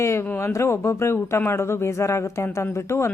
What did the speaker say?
ಅಂದರೆ ಒಬ್ಬೊಬ್ಬರೇ ಊಟ ಮಾಡೋದು ಬೇಜಾರಾಗುತ್ತೆ ಅಂತ ಅಂದ್ಬಿಟ್ಟು.